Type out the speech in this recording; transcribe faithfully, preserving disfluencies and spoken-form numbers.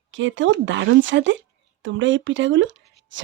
খেতেও দারুণ স্বাদের। তোমরা এই পিঠাগুলো।